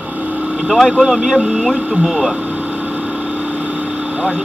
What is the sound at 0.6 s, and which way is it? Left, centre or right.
Speech, centre.